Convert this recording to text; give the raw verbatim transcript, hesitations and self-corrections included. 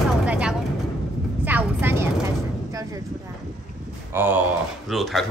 上午在加工，下午三点开始正式出摊。哦，肉抬出。